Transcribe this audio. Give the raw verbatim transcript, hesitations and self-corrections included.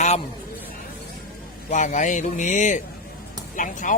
าม ว่าไงลูกนี้ หลังเท้า